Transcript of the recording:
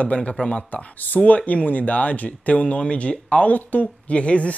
Branca para matar. Sua imunidade tem o nome de auto de resistência.